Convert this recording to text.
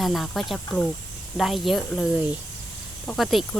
หนาวก็จะปลูกได้เยอะเลย ปกติคุณ